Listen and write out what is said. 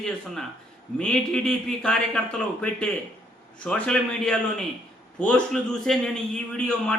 తెలియజేస్తున్నా. మీ టీడీపీ కార్యకర్తలు పెట్టే సోషల్ మీడియాలోని పోస్టులు చూసే నేను ఈ వీడియో.